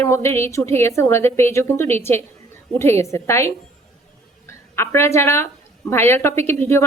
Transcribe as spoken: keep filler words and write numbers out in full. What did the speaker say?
মধ্যে রিচ উঠে গেছে, ওনাদের পেজও কিন্তু রিচে উঠে গেছে। তাই আপনারা যারা ভাইরাল টপিকে ভিডিও।